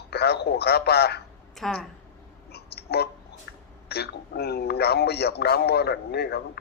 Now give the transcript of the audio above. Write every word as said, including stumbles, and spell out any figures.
ไปหาโขกหาปลา ค่ะ บ่ ถึงน้ำบ่เหยียบน้ำบ่นั่นนี่ครับ